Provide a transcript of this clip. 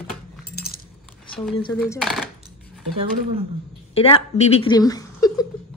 ସବୁ ଜିନିଷ ଦେଇଛ। ଏଇଟା ଗୋଟେ କ'ଣ? ଏଇଟା ବିବି କ୍ରିମ୍।